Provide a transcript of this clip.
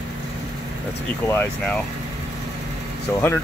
That's equalized now. So 100.